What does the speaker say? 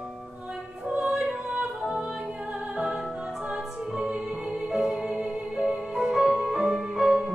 Anfonaf angel atat ti.